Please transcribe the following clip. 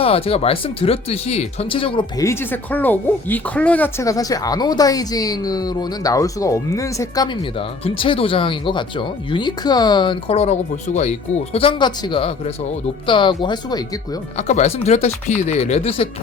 제가 말씀드렸듯이 전체적으로 베이지색 컬러고 이 컬러 자체가 사실 아노다이징으로는 나올 수가 없는 색감입니다. 분체 도장인 것 같죠. 유니크한 컬러라고 볼 수가 있고 소장 가치가 그래서 높다고 할 수가 있겠고요. 아까 말씀드렸다시피 네, 레드색